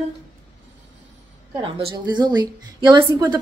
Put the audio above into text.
Caramba, ele diz ali. Ele é 50.